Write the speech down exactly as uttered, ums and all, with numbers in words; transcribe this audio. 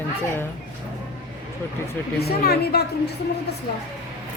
त्यांचं छोटे छोटे मुलं. आम्ही बाथरूमच्या समोर बसला.